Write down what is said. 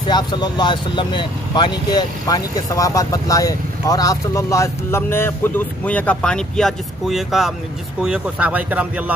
आप सल्लल्लाहु अलैहि वसल्लम ने पानी के सवाबात बतलाए और आप सल्लल्लाहु अलैहि वसल्लम ने खुद उस कुएँ का पानी पिया जिस कुएँ को सहाबा कराम।